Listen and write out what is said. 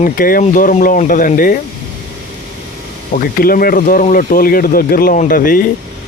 1 km దూరంలో ఉంటుందండి. 1 kilometre దూరంలో టోల్గేట్ దగ్గరలో ఉంటుంది.